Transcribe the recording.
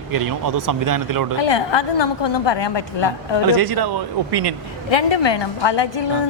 ആയിരിക്കണോ അതോ സംവിധാനത്തിലോട്ട്? അല്ല, അത് നമുക്കൊന്നും പറയാൻ പറ്റില്ല. അല്ല, ചേച്ചിയുടെ ഒപ്പീനിയൻ. രണ്ടും വേണം. ബാലാജിയിൽ.